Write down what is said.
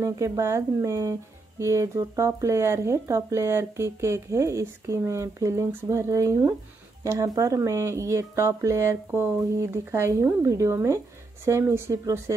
के बाद मैं ये जो टॉप लेयर है, टॉप लेयर की केक है, इसकी मैं फीलिंग्स भर रही हूँ। यहाँ पर मैं ये टॉप लेयर को ही दिखाई हूँ वीडियो में। सेम इसी प्रोसेस।